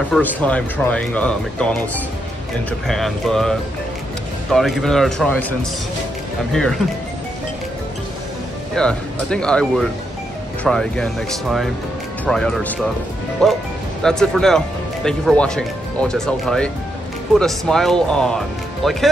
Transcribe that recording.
My first time trying McDonald's in Japan, but thought I'd give it another try since I'm here. Yeah, I think I would try again next time, try other stuff. Well, that's it for now. Thank you for watching. 多謝收睇。Put a smile on like him.